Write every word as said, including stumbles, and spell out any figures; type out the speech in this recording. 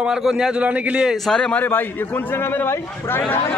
हमारे को न्याय दिलाने के लिए सारे हमारे भाई, ये कौन सी जगह मेरे भाई?